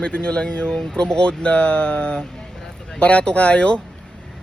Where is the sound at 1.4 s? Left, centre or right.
Left.